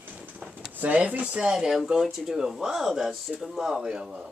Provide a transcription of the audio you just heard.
So every Saturday I'm going to do a world of Super Mario World.